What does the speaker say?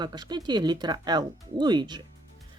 На кашкеті літера L Луїджі.